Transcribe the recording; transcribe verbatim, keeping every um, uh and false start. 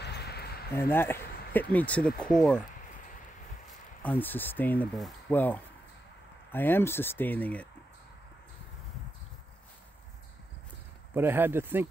And that hit me to the core. Unsustainable. Well, I am sustaining it. But I had to think.